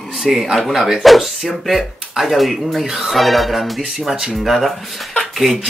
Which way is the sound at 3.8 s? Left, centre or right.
Centre.